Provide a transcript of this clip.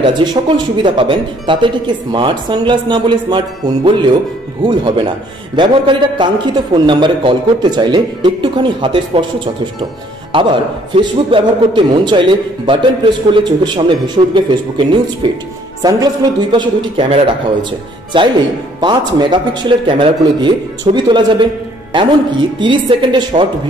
যে সকল সুবিধা পাবেন তাতে এটিকে স্মার্ট সানগ্লাস না বলে স্মার্টফোন বললেও ভুল হবে না। ব্যবহারকারীরা কাঙ্ক্ষিত ফোন নাম্বারে কল করতে চাইলে একটুখানি হাতের স্পর্শ যথেষ্ট। আবার ফেসবুক ব্যবহার করতে মন চাইলে বাটন প্রেস করলে চোখের সামনে ভেসে উঠবে ফেসবুকের নিউজ ফিড। সানগ্লাসগুলো দুই পাশে দুটি ক্যামেরা রাখা হয়েছে, চাইলেই 5 মেগাপিক্সেলের ক্যামেরাগুলো দিয়ে ছবি তোলা যাবে। এমনকি 30 সেকেন্ডের শর্ট।